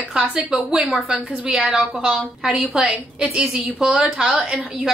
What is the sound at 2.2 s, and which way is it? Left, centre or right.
Speech, right.